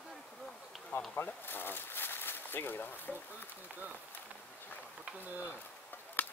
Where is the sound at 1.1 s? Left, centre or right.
Left.